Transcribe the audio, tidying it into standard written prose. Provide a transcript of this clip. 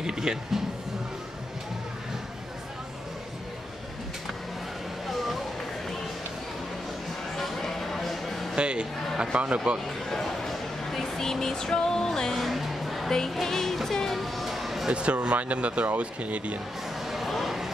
Canadian. Hey, I found a book. They see me strolling, they hating. It's to remind them that they're always Canadian.